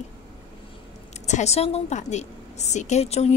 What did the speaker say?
齊襄公8年，時機終於。